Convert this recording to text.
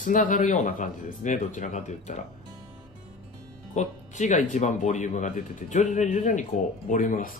つながるような感じですね。どちらかと言ったら。こっちが一番ボリュームが出てて、徐々に徐々にこうボリュームが